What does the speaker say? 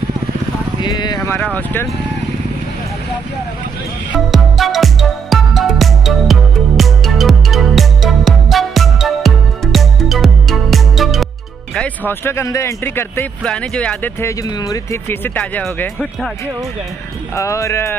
ये हमारा hostel. Guys hostel के अंदर एंट्री करते ही पुराने जो यादें थे, जो मेमोरी थी, फिर से ताज़ा हो गए। ताजे हो गए। और।